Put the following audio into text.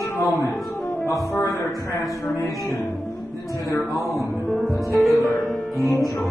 Moment a further transformation into their own particular angel.